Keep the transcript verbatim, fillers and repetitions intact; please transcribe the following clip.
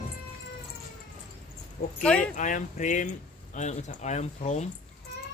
Okay, I am Prem. I am, I am from.